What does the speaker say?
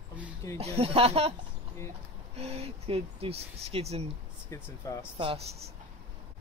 I'm gonna go. He's gonna do skids and Skids and fast. Fasts.